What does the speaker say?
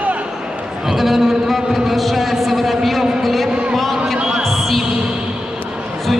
На ковер номер 2 приглашается Воробьев Глеб, Малкин Максим.